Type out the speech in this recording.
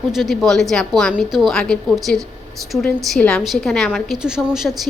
যদি বলে যে আপু আমি তো আগের কোর্সের স্টুডেন্ট ছিলাম, সেখানে আমার কিছু সমস্যা ছিল।